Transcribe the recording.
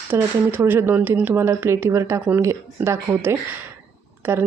तर आता मी थोडेसे 2-3 तुम्हाला प्लेटीवर टाकून दाखवते, कारण.